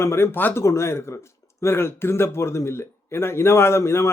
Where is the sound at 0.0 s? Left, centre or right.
Left.